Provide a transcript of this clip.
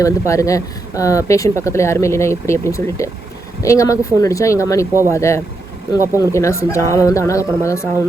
வந்து பாருங்கள், பேஷண்ட் பக்கத்தில் யாருமே இல்லைன்னா எப்படி அப்படின்னு சொல்லிட்டு எங்கள் அம்மாவுக்கு ஃபோன் அடித்தா எங்கள் அம்மா நீ போகாத, உங்கள் அப்பா உங்களுக்கு என்ன செஞ்சான், அவன் வந்து அனாதை பணமாக தான் சாகணும்.